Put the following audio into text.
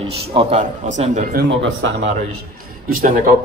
Is, akár az ember önmaga számára is, Istennek.